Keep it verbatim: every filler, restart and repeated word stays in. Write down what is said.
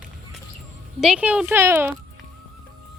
দেখে উঠায়ও।